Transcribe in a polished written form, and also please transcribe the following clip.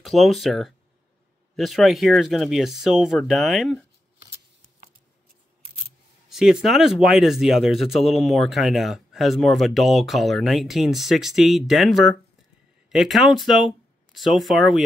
Closer. This right here is going to be a silver dime. See, it's not as white as the others. It's a little more kind of, has more of a dull color. 1960 Denver. It counts, though. So far, we